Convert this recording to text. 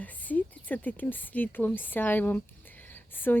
Світиться таким світлом, сяйвом.